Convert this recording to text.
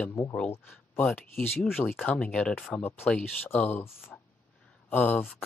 Immoral, but he's usually coming at it from a place of.